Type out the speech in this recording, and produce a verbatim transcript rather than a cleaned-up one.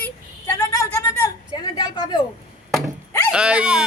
চানা ডাল, চানা ডাল। চানার ডাল পাবে ও। এই।